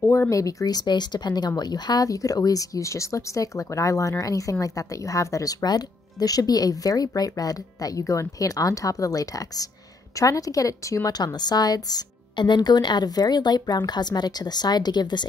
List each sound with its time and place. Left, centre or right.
0.0 s speech: left
11.3 s speech: left